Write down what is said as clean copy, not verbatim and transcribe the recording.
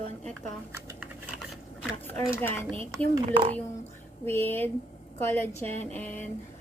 Ito. Luxe Organix. Yung blue, yung with collagen and